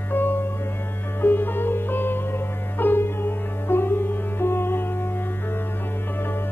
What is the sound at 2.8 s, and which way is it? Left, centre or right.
Sitar, left.